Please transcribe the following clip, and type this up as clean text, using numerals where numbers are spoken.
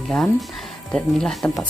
Dan inilah tempat.